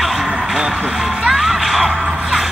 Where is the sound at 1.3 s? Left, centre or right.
Centre.